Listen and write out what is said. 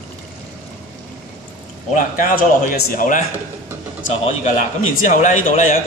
好啦，加咗落去嘅時候咧就可以㗎啦。咁然之後咧，呢度咧有一個。